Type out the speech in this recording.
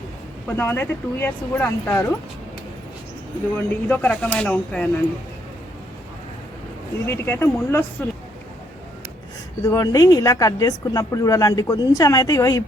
కొంతమంది అయితే 2 years కూడా అంటారు. ఇదిగోండి, ఇదొక రకమైన వంకాయనండి. ఇది వీటికైతే ముళ్ళు వస్తుంది. ఇదిగోండి, ఇలా కట్ చేసుకున్నప్పుడు చూడాలండి, కొంచెం అయితే ఈ.